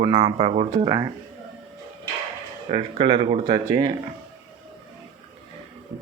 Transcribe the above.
நான் இப்போ கொடுத்துக்கிறேன். ரெட் கலர் கொடுத்தாச்சு.